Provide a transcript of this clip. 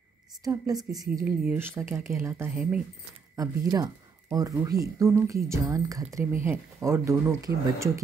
Star plus की serial ये रिश्ता क्या कहलाता है में अबीरा और रूही दोनों की जान खतरे में है और दोनों के बच्चों की।